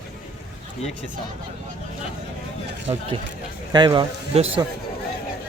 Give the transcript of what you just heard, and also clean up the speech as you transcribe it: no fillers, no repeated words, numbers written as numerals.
160. Okay, काय भाव? 200.